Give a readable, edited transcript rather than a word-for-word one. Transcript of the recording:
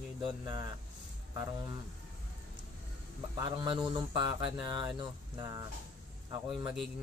Doon na parang manunumpa ka na ano na ako yung magiging.